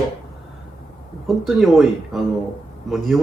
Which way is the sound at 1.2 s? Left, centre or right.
Centre.